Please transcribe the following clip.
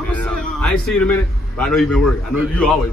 And I ain't seen you in a minute, but I know you've been working. I know you always.